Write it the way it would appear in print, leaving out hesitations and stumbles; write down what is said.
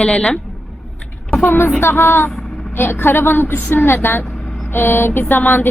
Gelelim. Kafamız daha karavanı düşünmeden bir zaman.